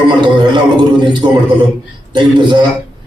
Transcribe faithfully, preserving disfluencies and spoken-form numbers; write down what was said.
ಮಾಡ್ಕೊಂಡು ಎಲ್ಲ ಹುಡುಗರು ನಿಂತ್ಕೊಂಡು ಮಾಡ್ಕೊಂಡು ದಯವಿಟ್ಟು ಸಹ.